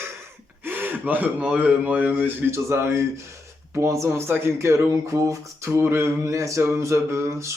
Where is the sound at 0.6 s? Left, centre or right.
Right.